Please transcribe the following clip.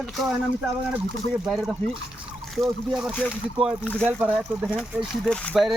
তো এখন আমি চা বাগানের ভিতর থেকে বাইরে আছি। তো যদি আবার কেউ কিছু কয়, যদি গাল পাড়ায়, তো দেখেন এই শীতের বাইরে।